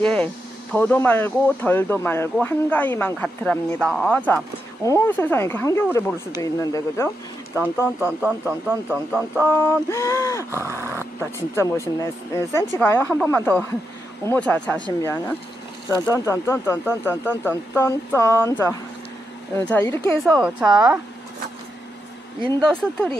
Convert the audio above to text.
예, 더도 말고 덜도 말고 한가위만 같으랍니다. 자, 오 세상에 이렇게 한겨울에 볼 수도 있는데, 그죠? 짠짠짠짠짠짠짠짠짠. 나 진짜 멋있네. 센치 가요? 한 번만 더. 어머, 자, 자신미안요. 짠짠짠짠짠짠짠짠짠짠. 자, 이렇게 해서, 자, 인더스트리.